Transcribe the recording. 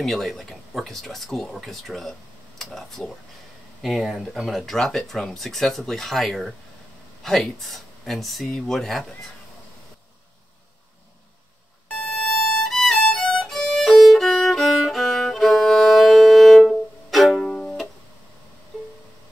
Simulate like an orchestra, school orchestra floor. And I'm going to drop it from successively higher heights and see what happens.